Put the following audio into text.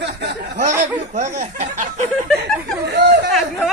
Khoi ke, khoi ke.